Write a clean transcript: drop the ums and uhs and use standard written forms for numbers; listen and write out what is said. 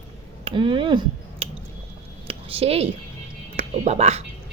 সেই, ও বাবা।